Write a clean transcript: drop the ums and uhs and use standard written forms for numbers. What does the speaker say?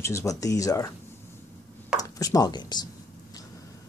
Which is what these are for small games.